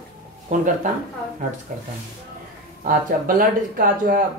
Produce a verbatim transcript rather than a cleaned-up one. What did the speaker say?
कौन करता है? हार्ट करता है। अच्छा, ब्लड का जो है।